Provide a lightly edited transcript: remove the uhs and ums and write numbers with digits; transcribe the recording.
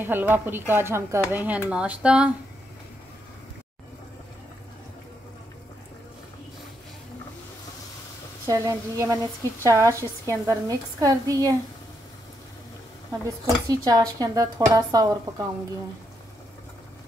हलवा पूरी का आज हम कर रहे हैं नाश्ता। चलें जी, ये मैंने इसकी चाश इसके अंदर मिक्स कर दी है। अब इसको इसी चाश के अंदर थोड़ा सा और पकाऊंगी मैं।